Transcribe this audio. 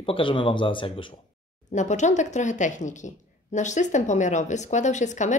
I pokażemy Wam zaraz, jak wyszło. Na początek trochę techniki. Nasz system pomiarowy składał się z kamery.